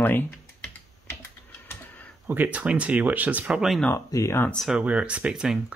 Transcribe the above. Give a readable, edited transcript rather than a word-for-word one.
We'll get 20, which is probably not the answer we're expecting.